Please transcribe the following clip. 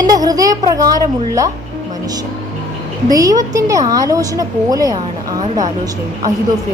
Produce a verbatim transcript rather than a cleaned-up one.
എന്റെ ഹൃദയപ്രകാരമുള്ള മനുഷ്യൻ. ദൈവത്തിന്റെ ആലോചന പോലെയാണ് ആരുടെ ആലോചനയും? അഹിതോഫേലിന്റെ.